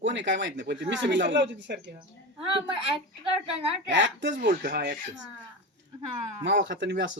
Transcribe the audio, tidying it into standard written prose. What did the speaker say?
कोण आहे काय माहित नाही, पण ते मिसरी लावून. लावते ती सारखी हा. हा, मग ॲक्ट करता ना ते. ॲक्टच बोलतो हा, ॲक्टच. हा. मावा खाताना मी असं.